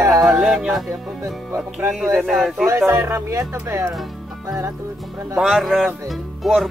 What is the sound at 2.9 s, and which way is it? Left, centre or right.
Speech, right.